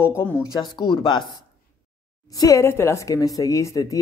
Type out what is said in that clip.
O con muchas curvas. Si eres de las que me seguís de